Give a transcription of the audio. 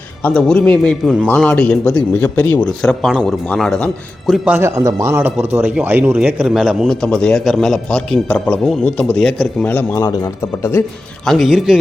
அந்த உரிமை மீட்பின் மாநாடு என்பது மிகப்பெரிய ஒரு சிறப்பான ஒரு மாநாடு தான். குறிப்பாக அந்த மாநாடை பொறுத்த வரைக்கும் 500 ஏக்கர் மேலே, 350 ஏக்கர் மேலே பார்க்கிங் பரப்பளவும் 150 ஏக்கருக்கு மேலே மாநாடு நடத்தப்பட்டது. அங்கே இருக்க.